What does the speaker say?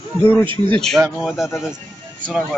2,50 euro. Da, nu, o dată de sună.